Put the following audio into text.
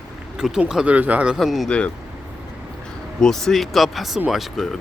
교통카드를 제가 하나 샀는데 뭐 스이카 파스모 아실 거예요.